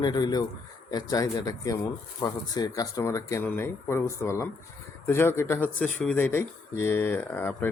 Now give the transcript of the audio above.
হইলেও এর চাহিদাটা কেমন বা হচ্ছে কাস্টমাররা কেন নেয়, পরে বুঝতে পারলাম। তো যাই হোক, এটা হচ্ছে সুবিধা এটাই যে আপনার।